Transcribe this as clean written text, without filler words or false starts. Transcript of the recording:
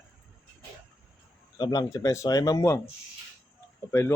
กำลังจะไปสอยมะม่วง เอาไปลวก